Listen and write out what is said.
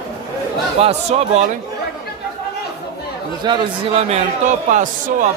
Passou a bola, hein? O Jairo se lamentou, passou a